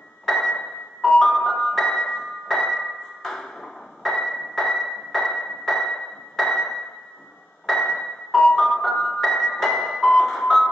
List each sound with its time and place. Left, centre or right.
0.2 s a sound: centre
0.6 s music: centre
1.3 s music: centre
2.6 s ping: centre
6.3 s a sound: centre
7.6 s music: centre